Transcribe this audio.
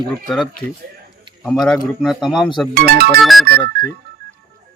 Group તરફથી, અમારા ગ્રુપના તમામ સભ્યો અને પરિવાર તરફથી.